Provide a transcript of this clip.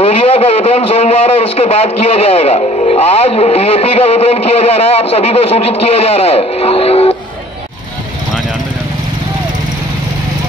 Urea का वितरण सोमवार और उसके बाद किया जाएगा। आज डीएपी का वितरण किया जा रहा है, आप सभी को सूचित किया जा रहा है। हाँ, जान दो।